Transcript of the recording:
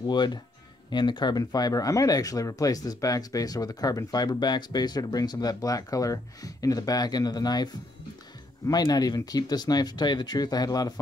Wood and the carbon fiber. I might actually replace this backspacer with a carbon fiber backspacer to bring some of that black color into the back end of the knife. I might not even keep this knife, to tell you the truth. I had a lot of fun.